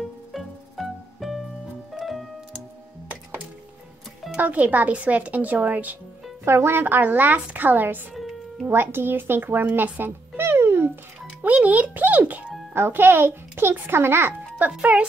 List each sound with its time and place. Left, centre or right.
0.0 s music: centre
4.4 s speech: right
6.4 s a child's voice: right
9.9 s music: right
11.4 s speech: right
12.7 s a child's voice: right
14.8 s speech: right